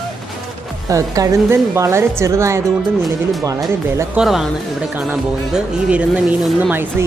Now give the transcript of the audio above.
കഴുന്തൻ വളരെ ചെറുതായതുകൊണ്ട് നിലവിൽ വളരെ വിലക്കുറവാണ് ഇവിടെ കാണാൻ പോകുന്നത്. ഈ വരുന്ന മീനൊന്നും ഐസ്.